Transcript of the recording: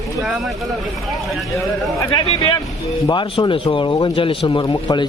1216, 39 number મગફળી.